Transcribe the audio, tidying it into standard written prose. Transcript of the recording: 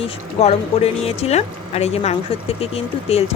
গরম করে নিয়েছিলাম। আর এই যে মাংসর থেকে কিন্তু তেল।